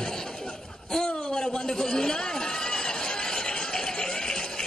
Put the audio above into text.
Oh, what a wonderful night.